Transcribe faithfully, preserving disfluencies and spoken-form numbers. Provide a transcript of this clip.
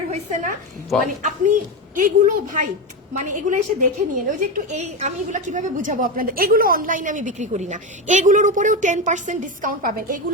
হয়েছে না? Wow. মানে আপনি এগুলো ভাই, মানে এগুলো এসে দেখে নিয়ে, ওই যে একটু এই আমি এগুলো কিভাবে বুঝাবো আপনাদের, এগুলো অনলাইনে আমি বিক্রি করি না। এগুলোর উপরেও ten percent discount পাবেন এগুলো।